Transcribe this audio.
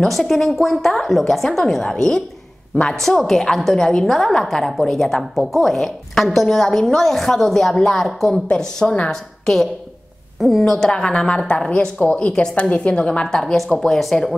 No se tiene en cuenta lo que hace Antonio David. Macho, que Antonio David no ha dado la cara por ella tampoco, ¿eh? Antonio David no ha dejado de hablar con personas que no tragan a Marta Riesco y que están diciendo que Marta Riesco puede ser.